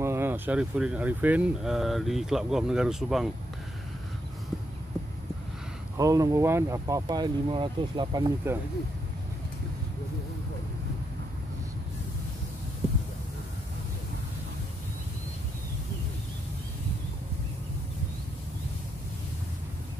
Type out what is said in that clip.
Syarifuddin Arifin di Kelab Golf Negara Subang. Hole number 1, par 5, 508 meter.